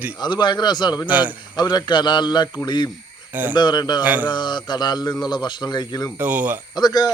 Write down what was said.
അത് ഭയങ്കര രസമാണ്. പിന്നെ അവരെ കനാലിലെ കുളിയും, എന്താ പറയണ്ട, അവരാ കനാലിൽ നിന്നുള്ള ഭക്ഷണം കഴിക്കലും അതൊക്കെ.